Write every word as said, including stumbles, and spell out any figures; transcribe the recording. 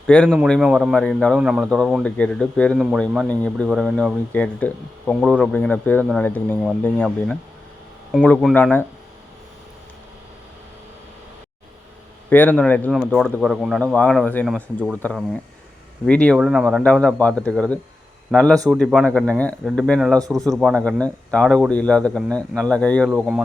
பேருந்து மூலிமா வர மாதிரி இருந்தாலும் நம்மளை தொடர்பு கொண்டு கேட்டுட்டு பேருந்து மூலிமா நீங்கள் எப்படி வர வேண்டும் அப்படின்னு கேட்டுட்டு பொங்கலூர் அப்படிங்கிற பேருந்து நிலையத்துக்கு நீங்கள் வந்தீங்க அப்படின்னா உங்களுக்கு உண்டான பேருந்து நிலையத்தில் நம்ம தோட்டத்துக்கு வரக்கு உண்டான வாகன வசதியை நம்ம செஞ்சு கொடுத்துட்றோங்க. வீடியோவில் நம்ம ரெண்டாவதாக பார்த்துட்டு இருக்கிறது நல்ல சூட்டிப்பான கன்றுங்க. ரெண்டுமே நல்லா சுறுசுறுப்பான கன்று, தாடகுடி இல்லாத கன்று, நல்ல கைகள் ஊக்கமான.